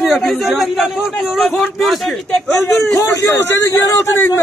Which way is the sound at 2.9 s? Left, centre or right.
Left.